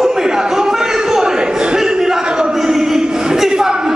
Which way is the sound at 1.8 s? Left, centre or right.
Centre.